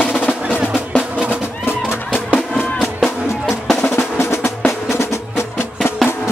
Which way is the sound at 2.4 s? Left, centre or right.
Centre.